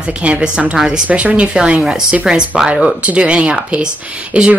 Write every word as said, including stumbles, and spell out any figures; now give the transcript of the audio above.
The canvas sometimes, especially when you're feeling right, super inspired or to do any art piece, is you